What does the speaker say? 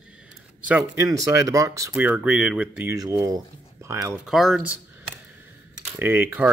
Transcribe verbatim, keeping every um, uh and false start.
So inside the box, we are greeted with the usual pile of cards, a card.